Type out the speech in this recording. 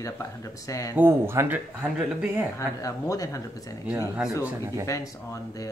Dapat 100%. Oh, 100 100 lebih eh? More than 100% actually. Yeah, 100%, so it depends on the